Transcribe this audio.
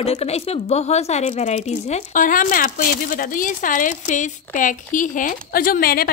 Order करना। इसमें बहुत सारे वेराइटीज है। और हाँ, मैं आपको ये भी बता दूं, ये सारे फेस पैक ही है। और जो मैंने